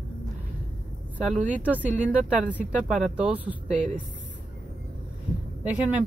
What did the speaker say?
Saluditos y linda tardecita para todos ustedes. Déjenme en